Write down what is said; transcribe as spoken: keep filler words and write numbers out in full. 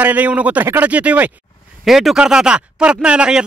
करायला येऊ नको तर इकडंच येतोय वय. हे डुकर दादा, परत नाही लागा येत.